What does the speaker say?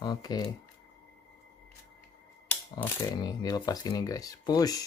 Oke. Oke, ini dilepas ini guys. Push.